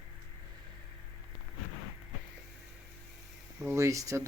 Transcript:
Листя.